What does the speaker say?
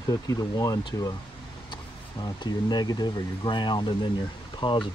Hook either one to your negative or your ground, and then your positive.